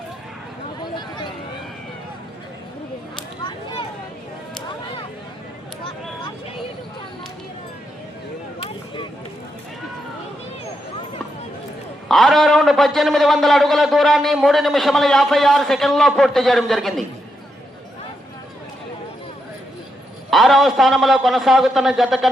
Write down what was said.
ఆరో రౌండ్ 1800 అడుగుల దూరాన్ని 3 నిమిషముల 56 సెకండ్లో పూర్తి చేయడం జరిగింది. ఆరవ స్థానంలో కొనసాగుతున్న జత.